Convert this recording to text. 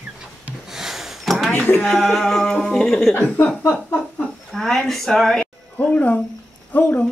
I know. I'm sorry. Hold on. Hold on.